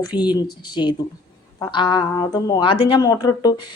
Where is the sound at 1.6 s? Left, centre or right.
Centre.